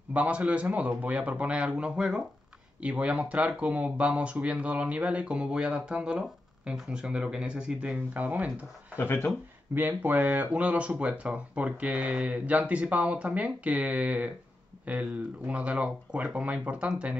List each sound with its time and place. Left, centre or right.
0.1 s speech: centre
8.9 s speech: left
9.8 s speech: right